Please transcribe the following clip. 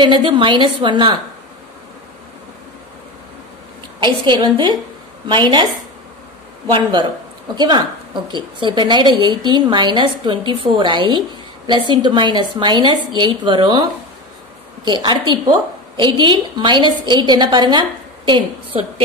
என்னது? மைனஸ் ஒன்னா. ஐ ஸ்கொயர் வந்து மைனஸ் ஒன் வரும். ஓகேவா? ஓகே. ஸோ இப்போ என்ன ஆயிடும்? 18 minus 24i plus into minus minus 8 வரும். ஓகே, அடுத்து இப்போ 18 மைனஸ் 8 என்ன பாருங்க, 10. ஸோ.